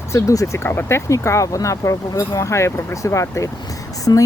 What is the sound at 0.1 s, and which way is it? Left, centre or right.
Speech, left.